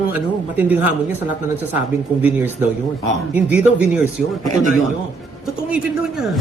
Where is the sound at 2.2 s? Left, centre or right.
Centre.